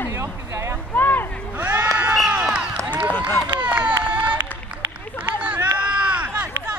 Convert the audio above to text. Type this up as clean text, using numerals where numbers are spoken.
יופי זה היה.